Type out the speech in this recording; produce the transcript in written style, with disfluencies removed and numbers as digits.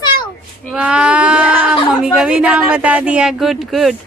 वाह, मम्मी का भी नाम बता दिया, गुड गुड।